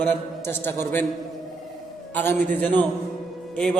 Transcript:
করার চেষ্টা করবেন। আগামীতে যেন এই।